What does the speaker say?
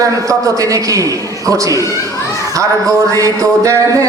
তত তিনি কি কঠিন। আর গরি তো দেন।